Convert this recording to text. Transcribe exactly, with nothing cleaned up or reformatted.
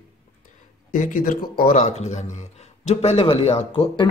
एक इधर को और आर्क लगानी है जो पहले वाली आर्क को।